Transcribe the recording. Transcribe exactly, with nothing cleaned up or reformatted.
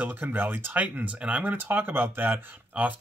Silicon Valley Titans, and I'm gonna talk about that off.